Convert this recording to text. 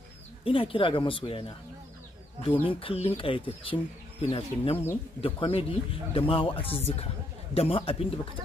Ina kira ga masoyana domin kallon ƙayataccen fina-finanmu da kwamedi da ma wa'azuzzuka da ma abin da baka.